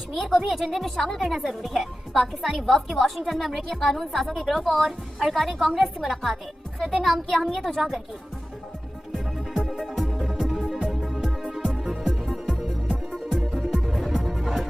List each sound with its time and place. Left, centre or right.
0.1 s a woman's voice: centre
9.6 s music: centre
12.6 s music: centre
13.3 s music: centre